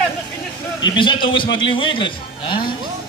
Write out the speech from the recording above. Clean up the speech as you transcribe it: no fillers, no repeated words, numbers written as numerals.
И без этого вы смогли выиграть? Да.